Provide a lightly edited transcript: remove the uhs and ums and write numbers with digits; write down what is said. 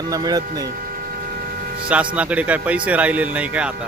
त्यांना मिळत नाही. शासनाकडे काय पैसे राहिलेले नाही काय आता?